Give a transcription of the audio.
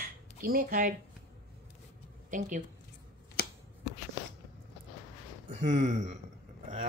Give me a card. Thank you.